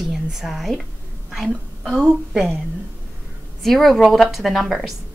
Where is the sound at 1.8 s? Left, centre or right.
Centre.